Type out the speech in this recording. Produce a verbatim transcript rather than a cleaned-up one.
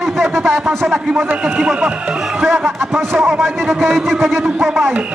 Attention, lacrymogène, qu'est-ce qu'ils vont faire? Attention, on va dire que Kayeji Kajetu Kombaye.